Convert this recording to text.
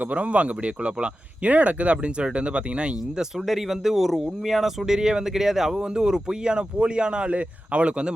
அப்புறம் வாங்க வீடியோக்குள்ள போகலாம். என்ன நடக்குது அப்படின்னு சொல்லிட்டு வந்து பார்த்தீங்கன்னா, இந்த சுடரி வந்து ஒரு உண்மையான சுடரியே வந்து கிடையாது. அவள் வந்து ஒரு பொய்யான போலியான ஆள். அவளுக்கு வந்து